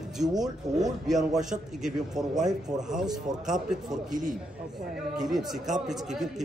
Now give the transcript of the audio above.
The wool bien washed, giving for wife, for house, for carpet, for kilim. Okay. Kilim, see carpet, giving.